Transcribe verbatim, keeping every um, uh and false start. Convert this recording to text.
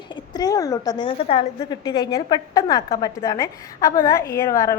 ഇത്രയേ ഉള്ളൂ കേട്ടോ. നിങ്ങൾക്ക് ഇത് കിട്ടി കഴിഞ്ഞാൽ പെട്ടെന്നാക്കാൻ പറ്റുന്നതാണ്. അപ്പോൾ ഇതാ ഈ ഒരു വറവ്.